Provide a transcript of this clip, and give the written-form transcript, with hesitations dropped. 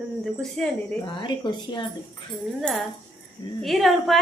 ಒಂದು ಖುಷಿ ಅಂದಿರಿ. ಭಾರಿ ಖುಷಿ ಆಡು. ಅಂದ ಈರವ್ರು.